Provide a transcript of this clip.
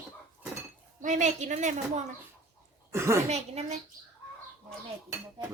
ไม่แม่กินน้ำแน่มะม่วงนะ ให้แม่กินน้ำแน่ ไม่แม่กินบ่แพ้